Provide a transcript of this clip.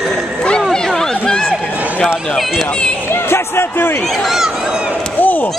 Oh, God. God, no. Yeah. Catch that, Dewey! Oh!